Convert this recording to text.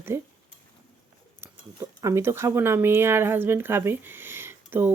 তো আমি তো খাবো না, মেয়ে আর হাজব্যান্ড খাবে। তো।